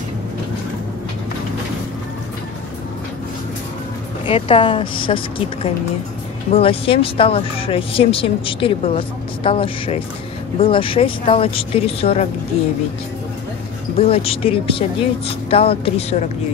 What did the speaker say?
Это со скидками. Было 7, стало 6. 7,74 было, стало 6. Было 6, стало 4,49. Было 4,59, стало 3,49.